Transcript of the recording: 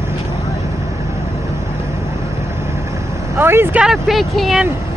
Oh, he's got a fake hand.